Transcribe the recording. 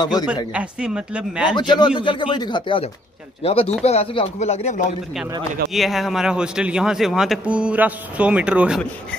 वो दिखाएंगे। ऐसे मतलब मैल चलो अंदर चल के वही दिखाते हैं, आ जाओ। यहाँ पे धूप है, वैसे भी आंखों में लग रही है, व्लॉग नहीं कैमरा भी लगा। ये है हमारा हॉस्टल, यहाँ से वहाँ तक पूरा 100 मीटर होगा भाई।